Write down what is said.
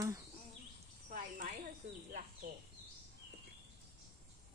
ไฟไหมก็คือหลักโค